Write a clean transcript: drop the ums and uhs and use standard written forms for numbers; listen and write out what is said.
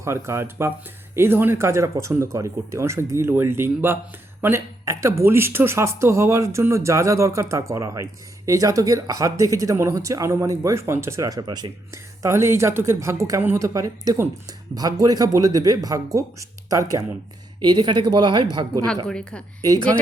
লোহার কাজ বা এই ধরনের কাজ এরা পছন্দ করে করতে। অনেক সময় গ্রিল ওয়েল্ডিং বা মানে একটা বলিষ্ঠ স্বাস্থ্য হওয়ার জন্য যা যা দরকার তা করা হয়। এই জাতকের হাত দেখে যেটা মনে হচ্ছে আনুমানিক বয়স 50-এর আশেপাশে। তাহলে এই জাতকের ভাগ্য কেমন হতে পারে? দেখুন, ভাগ্যরেখা বলে দেবে ভাগ্য তার কেমন। এই রেখাটাকে বলা হয় ভাগ্যরেখা। ভাগ্যরেখা। এইখানে।